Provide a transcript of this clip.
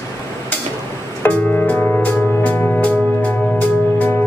(no speech)